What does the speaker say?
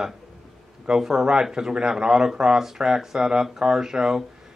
Go for a ride, because we're going to have an autocross track set up, car show.